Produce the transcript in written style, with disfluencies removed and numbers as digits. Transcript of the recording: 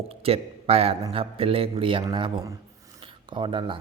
678 นะครับ เป็นเลขเรียงนะครับผม ก็ด้านหลัง